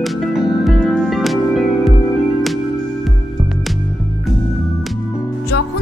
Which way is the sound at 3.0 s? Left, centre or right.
Centre.